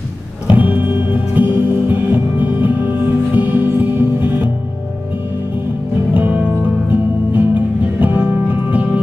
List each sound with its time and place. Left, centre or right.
0.5 s music: right
6.1 s music: right